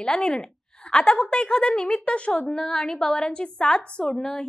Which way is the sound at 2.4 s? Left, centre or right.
Centre.